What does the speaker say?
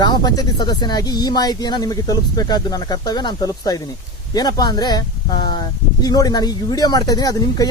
ಗ್ರಾಮ ಪಂಚಾಯತಿ ಸದಸ್ಯನಾಗಿ ಈ ಮಾಹಿತಿಯನ್ನ ನಿಮಗೆ ತಲುಪಿಸಬೇಕಾದ್ದು ನನ್ನ ಕರ್ತವ್ಯ, ನಾನು ತಲುಪಿಸ್ತಾ ಇದ್ದೀನಿ. ಏನಪ್ಪಾ ಅಂದ್ರೆ, ಈಗ ನೋಡಿ, ನಾನು ಈಗ ವಿಡಿಯೋ ಮಾಡ್ತಾ ಇದ್ದೀನಿ, ಅದು ನಿಮ್ಮ ಕೈ.